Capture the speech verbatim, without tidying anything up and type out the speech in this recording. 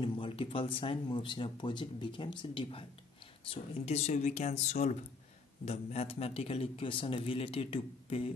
Multiple sign moves in opposite becomes divide. So in this way we can solve the mathematical equation related to pay.